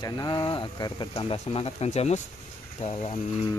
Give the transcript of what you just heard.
Channel agar bertambah semangat Kang Jamus dalam.